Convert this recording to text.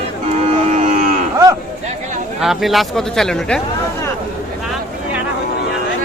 আর আপনি লাস্ট কত চাইলেন ওটা?